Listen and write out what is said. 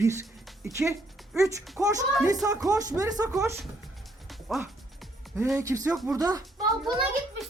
1, 2, 3 koş. Nisa koş. Melisa koş. Ah. Kimse yok burada. Balkona gitmiş.